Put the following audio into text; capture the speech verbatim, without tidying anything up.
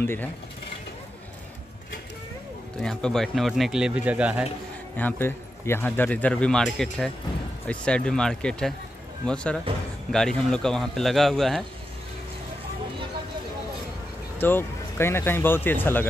मंदिर है। तो यहाँ पे बैठने उठने के लिए भी जगह है। यहाँ पे यहाँ इधर इधर भी मार्केट है, इस साइड भी मार्केट है। बहुत सारा गाड़ी हम लोग का वहाँ पे लगा हुआ है। तो कहीं ना कहीं बहुत ही अच्छा लगा।